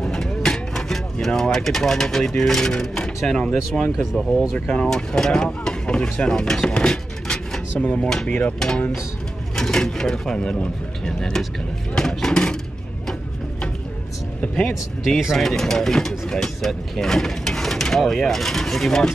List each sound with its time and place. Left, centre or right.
0.0 s vehicle: centre
1.2 s speech: centre
3.9 s speech: centre
4.6 s speech: left
4.8 s speech: centre
8.3 s speech: left
8.5 s speech: centre
14.7 s speech: centre